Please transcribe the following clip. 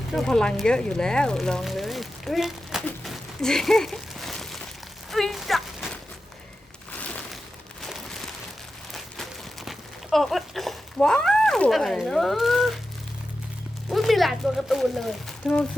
ก็พลังเยอะอยู่แล้ว ลองเลย เฮ้ยเฮ้ยจะออกมา ว้าว อะไรเนาะอุ้ยมีหลายตัวการ์ตูนเลย ทำไม